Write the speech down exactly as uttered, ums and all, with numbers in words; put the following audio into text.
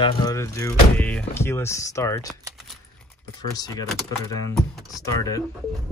How to do a keyless start, but first you gotta put it in, start it.